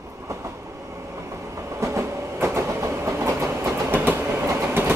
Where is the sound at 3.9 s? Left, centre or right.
Right.